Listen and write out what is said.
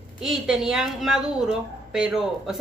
Y tenían maduro, pero, o sea,